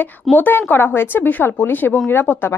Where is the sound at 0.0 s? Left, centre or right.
Left.